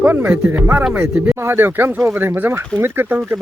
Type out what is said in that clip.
ફોનમાં ને મારામાં બે. મહાદેવ, કેમ છો બધા? મજામાં? ઉમ્મીદ કરતા હું કે.